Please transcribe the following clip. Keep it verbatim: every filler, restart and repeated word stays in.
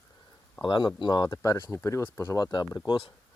Але на, на теперішній період споживати абрикос.